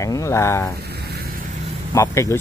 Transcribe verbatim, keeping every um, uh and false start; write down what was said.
Là một cây rưỡi.